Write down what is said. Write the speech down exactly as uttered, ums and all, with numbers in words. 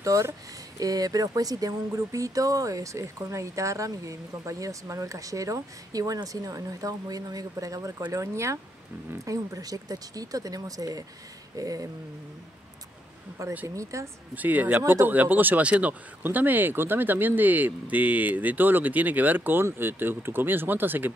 Eh, pero después sí tengo un grupito, es, es con una guitarra, mi, mi compañero es Manuel Callero, y bueno, sí, no, nos estamos moviendo medio que por acá por Colonia. Uh-huh. Es un proyecto chiquito, tenemos eh, eh, un par de temitas. Sí, de, de a poco, de a poco se va haciendo. Contame, contame también de, de, de todo lo que tiene que ver con eh, tu, tu comienzo. ¿Cuánto hace que